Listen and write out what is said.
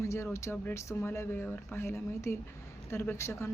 म्हणजे रोजचे अपडेट्स तुम्हाला वेळेवर पाहायला मिळतील. तर प्रेक्षकांनो.